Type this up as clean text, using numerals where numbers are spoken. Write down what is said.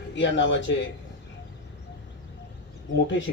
या नावाचे मोठे.